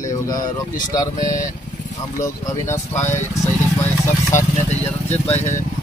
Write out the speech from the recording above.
होगा। Rocky star में हम लोग अविनाश भाई, शैलेश भाई सब साथ में थे, ये रंजित भाई है।